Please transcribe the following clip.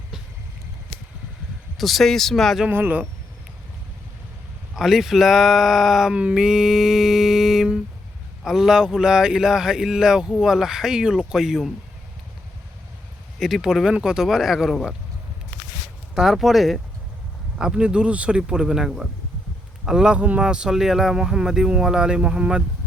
তো সেই ইসমে আজম হলো আলিফ লাম মিম আল্লাহু লা ইলাহা ইল্লাহু আল হাইয়ুল কাইয়ুম। এটি পড়বেন কতবার? 11 বার। তারপরে আপনি দুরূদ শরীফ পড়বেন একবার, আল্লাহুম্মা সাল্লি আলা মুহাম্মাদিন ওয়া আলা আলি মুহাম্মাদ।